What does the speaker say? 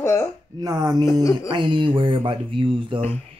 Nah, I mean, I ain't even worried about the views though.